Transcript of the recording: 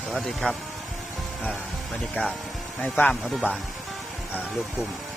สวัสดีครับ บรรยากาศในฟาร์มอนุบาล ลูกกุ้ง